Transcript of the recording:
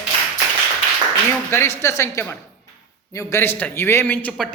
ನೀವು ಗರಿಷ್ಠ ಸಂಖ್ಯೆ ಮಾಡಿ. ನೀವು ಗರಿಷ್ಠ ಇವೇ ಮಿಂಚು ಪಟ್ಟಿ.